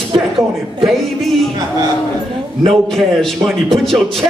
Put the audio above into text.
Respect on it, baby. No cash money. Put your check.